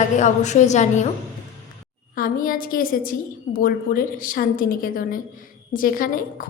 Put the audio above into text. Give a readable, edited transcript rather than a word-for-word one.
লাগে অবশ্যই জানিও। আমি আজকে এসেছি বোলপুরের শান্তিনিকেতনে, যেখানে।